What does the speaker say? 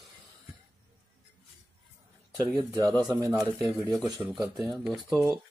चलिए ज़्यादा समय ना लेते हुए वीडियो को शुरू करते हैं। दोस्तों,